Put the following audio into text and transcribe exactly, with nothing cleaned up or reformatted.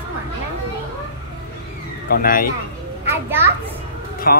Còn này? Adult.